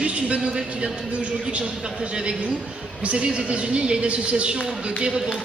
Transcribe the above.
Juste une bonne nouvelle qui vient de tomber aujourd'hui que j'ai envie de partager avec vous. Vous savez, aux États-Unis, il y a une association de gays.